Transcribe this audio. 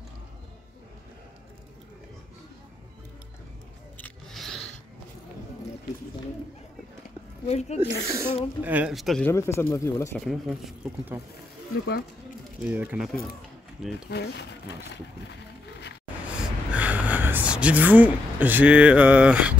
Ouais, je pense que c'est pas long. Putain, j'ai jamais fait ça de ma vie, voilà, c'est la première fois, je suis trop content. De quoi? Les canapés, là. Les trucs. Ouais, c'est trop cool. Dites-vous, j'ai.